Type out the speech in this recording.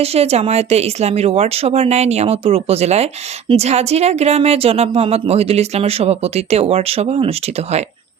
জামায়াতে ইসলামীর ওয়ার্ড সভার ন্যায় নিয়ামতপুর উপজেলায় ঝাঝিরা গ্রামের জনাব মোহাম্মদ মহিদুল ইসলামের সভাপতিত্বে ওয়ার্ড সভা অনুষ্ঠিত হয়।